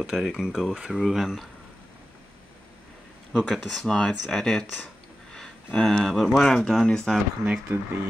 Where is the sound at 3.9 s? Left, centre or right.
Centre.